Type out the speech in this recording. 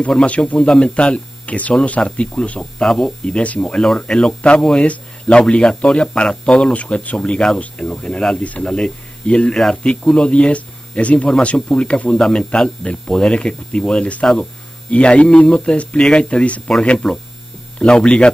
Información fundamental, que son los artículos octavo y décimo. El octavo es la obligatoria para todos los sujetos obligados, en lo general, dice la ley. Y el artículo 10 es información pública fundamental del Poder Ejecutivo del Estado. Y ahí mismo te despliega y te dice, por ejemplo, la obligatoria.